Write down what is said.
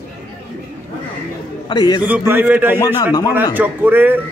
আরে শুধু প্রাইভেটাইজেশন করার চক্করে।